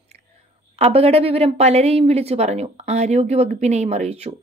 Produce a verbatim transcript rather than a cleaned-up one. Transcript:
അപകടവിവരം പലരെയും വിളിച്ചു പറഞ്ഞു. ആരോഗ്യവകുപ്പിനെയും അറിയിച്ചു.